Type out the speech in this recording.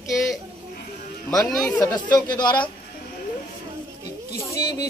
के माननीय सदस्यों के द्वारा कि किसी भी।